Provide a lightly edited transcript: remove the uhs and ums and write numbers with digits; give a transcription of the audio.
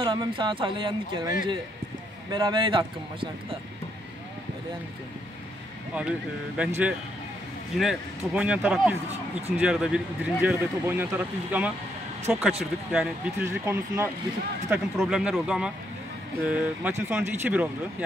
Rağmen bir tane hatayla yendik yani. Bence berabereydi hakkım maçın hakkı da. Öyle yendik yani. Abi bence yine top oynayan taraf bizdik. İkinci yarıda birinci yarıda top oynayan taraf bizdik ama çok kaçırdık. Yani bitiricilik konusunda bir takım problemler oldu ama maçın sonucu 2-1 oldu.